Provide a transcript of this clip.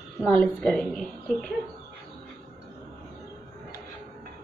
मालिश करेंगे, ठीक है।